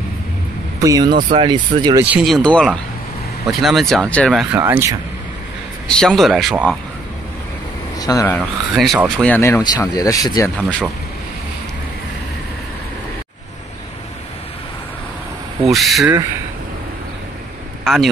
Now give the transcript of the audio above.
布宜诺斯艾利斯就是清静多了。我听他们讲，这里面很安全，相对来说啊，相对来说很少出现那种抢劫的事件。他们说，50阿纽。